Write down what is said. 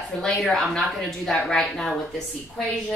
For later. I'm not going to do that right now with this equation.